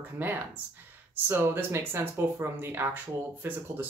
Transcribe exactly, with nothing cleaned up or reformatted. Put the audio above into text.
Commands. So this makes sense both from the actual physical